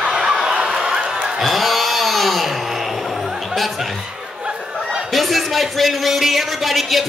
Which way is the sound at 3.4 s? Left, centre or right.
Centre.